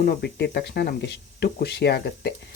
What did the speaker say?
ಬಿಟ್ಟಿದ ತಕ್ಷಣ ನಮಗೆ ಎಷ್ಟು ಖುಷಿ ಆಗುತ್ತೆ.